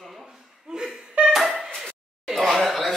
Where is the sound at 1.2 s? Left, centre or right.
Right.